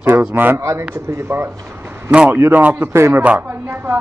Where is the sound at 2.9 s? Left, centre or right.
Right.